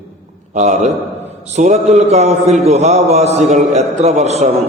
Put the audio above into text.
6. സൂറത്തുൽ കഹ്ഫിൽ ഗുഹാവാസികൾ എത്ര വർഷം